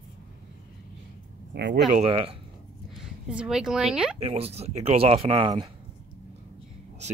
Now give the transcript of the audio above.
I wiggle that. Is wiggling it? It goes off and on.